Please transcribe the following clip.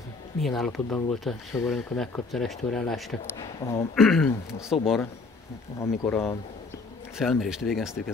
Milyen állapotban volt a szobor, amikor megkapta restaurálásra? A szobor, amikor a felmérést végeztük,